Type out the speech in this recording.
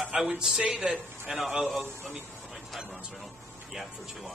I would say that, and Let me put my timer on so I don't yap for too long.